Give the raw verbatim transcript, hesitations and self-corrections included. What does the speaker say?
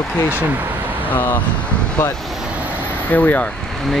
Location, uh, but here we are.